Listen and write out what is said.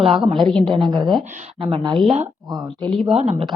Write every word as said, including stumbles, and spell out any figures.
மலர்கின்றனங்கிறத நம்ம நல்லா தெளிவாக நம்மளுக்கு.